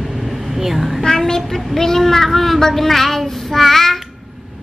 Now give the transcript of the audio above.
Yan. Mami, ba't bili mo akong bag na Elsa?